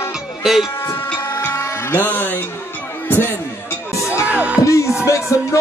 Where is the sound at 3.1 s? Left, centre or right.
Left.